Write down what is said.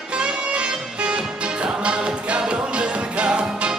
Ta malutka blondynka.